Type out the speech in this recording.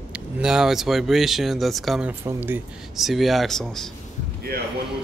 Now it's vibration that's coming from the CV axles. Yeah, when we